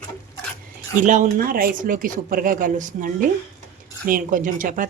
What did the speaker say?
ఇలా ఉన్న రైస్లోకి సూపర్గా కలుస్తుందండి. నేను కొంచెం చపాతీ.